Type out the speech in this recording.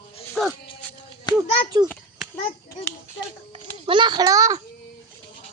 Mana khlo.